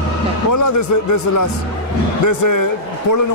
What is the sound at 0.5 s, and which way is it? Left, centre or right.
A man's voice, left.